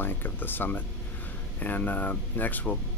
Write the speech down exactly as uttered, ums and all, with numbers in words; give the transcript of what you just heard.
Flank of the summit. And uh, next we'll